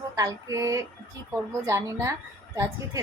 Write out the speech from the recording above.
কালকে কি করব জানি না। তো আজকে।